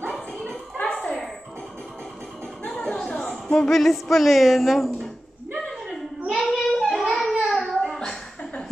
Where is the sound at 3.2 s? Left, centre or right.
Centre.